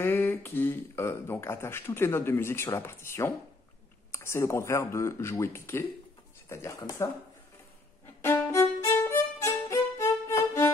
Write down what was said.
Qui donc attache toutes les notes de musique sur la partition. C'est le contraire de jouer piqué, c'est-à-dire comme ça.